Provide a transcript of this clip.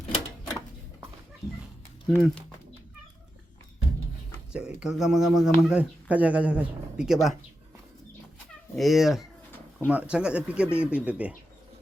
저, 가만, 가만, 가만, 가자, 가자, 가자. 비켜봐. 예, 고마워. 잠깐, 비켜, 비켜, 비켜, 비켜.